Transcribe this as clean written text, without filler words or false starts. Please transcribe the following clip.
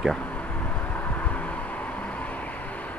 क्या?